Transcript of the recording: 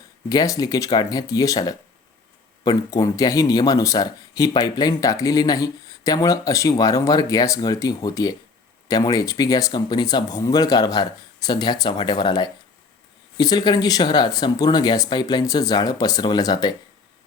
Gas leakage काढण्यात यश आलं. पण कोणत्याही नियमानुसार ही पाईपलाईन टाकलेली नाही, त्यामुळं अशी वारंवार गॅस गळती होतीये. त्यामुळे HP gas कंपनीचा भोंगळ कारभार सध्या चव्हाट्यावर आलाय. इचलकरंजी शहरात संपूर्ण गॅस पाईपलाईनचं जाळं पसरवलं जात आहे.